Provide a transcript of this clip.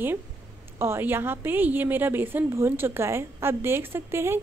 और यहाँ पे ये मेरा बेसन भुन चुका है। आप देख सकते हैं।